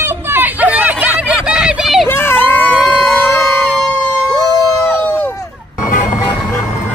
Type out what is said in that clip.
Baby!